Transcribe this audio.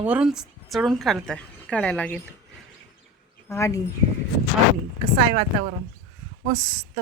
वरून चढून काढायला लागेल. आणि आणि कसं आहे वातावरण? मस्त.